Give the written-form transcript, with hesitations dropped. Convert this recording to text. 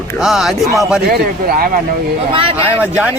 అది మా పరిస్థితి. ఆయన జానీ.